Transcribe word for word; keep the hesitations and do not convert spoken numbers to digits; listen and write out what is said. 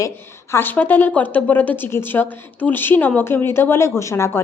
হাসপাতালের কর্তব্যরত চিকিৎসক তুলসী নমকে মৃত বলে ঘোষণা করে।